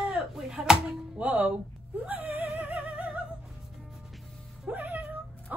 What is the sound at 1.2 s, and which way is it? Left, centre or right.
Music, right.